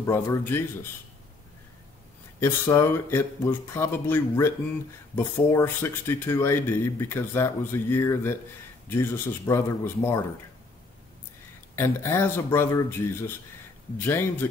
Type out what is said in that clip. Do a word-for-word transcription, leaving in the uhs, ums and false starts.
Brother of Jesus? If so, it was probably written before sixty-two A D because that was the year that Jesus' brother was martyred. And as a brother of Jesus, James